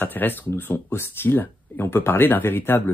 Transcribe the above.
Extraterrestres nous sont hostiles et on peut parler d'un véritable